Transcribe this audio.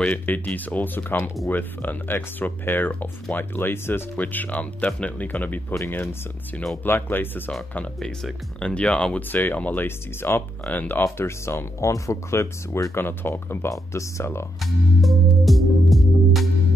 These also come with an extra pair of white laces, which I'm definitely gonna be putting in since, you know, black laces are kind of basic. And yeah, I would say I'm gonna lace these up, and after some on-foot clips, we're gonna talk about the seller.